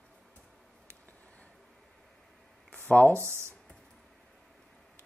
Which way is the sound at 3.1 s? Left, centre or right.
Right.